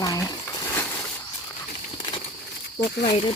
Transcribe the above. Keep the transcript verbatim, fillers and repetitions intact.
หลาย ปกไว้เด้อ